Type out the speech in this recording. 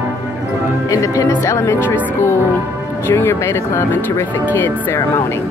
Independence Elementary School Junior Beta Club and Terrific Kids Ceremony.